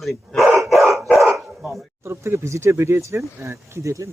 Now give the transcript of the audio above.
তরফ থেকে ভিজিটে বেরিয়েছিলেন, কি দেখলেন?